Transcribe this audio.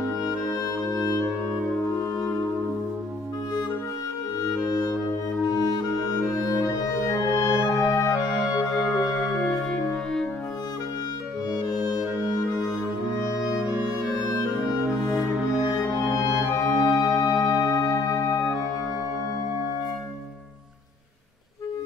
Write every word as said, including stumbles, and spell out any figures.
(no speech)